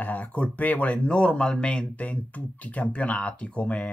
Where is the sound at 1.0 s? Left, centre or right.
Centre.